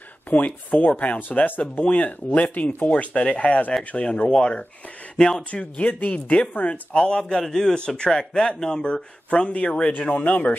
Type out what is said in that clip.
0.4 pounds. So that's the buoyant lifting force that it has actually underwater. Now to get the difference, all I've got to do is subtract that number from the original number.